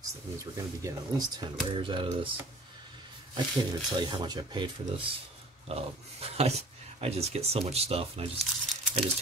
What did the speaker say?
That means we're going to be getting at least 10 rares out of this. I can't even tell you how much I paid for this. I just get so much stuff, and I just